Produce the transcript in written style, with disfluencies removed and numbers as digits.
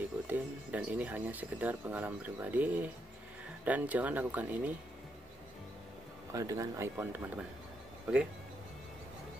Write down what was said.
Ikutin, dan ini hanya sekedar pengalaman pribadi, dan jangan lakukan ini dengan iPhone teman-teman. Oke.